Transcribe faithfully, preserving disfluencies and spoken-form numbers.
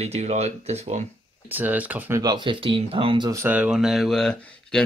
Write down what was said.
Do like this one. It's, uh, it's cost me about fifteen pounds or so. I know uh, you go.